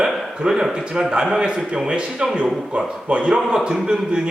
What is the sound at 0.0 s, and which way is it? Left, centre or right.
A man's voice, centre.